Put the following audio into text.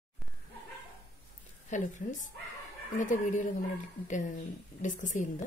hello friends, ഇന്നത്തെ വീഡിയോയിൽ നമ്മൾ ഡിസ്കസ് ചെയ്യുന്നത്